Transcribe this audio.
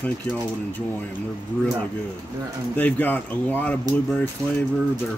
Think y'all would enjoy them. They're really good. They've got a lot of blueberry flavor. They're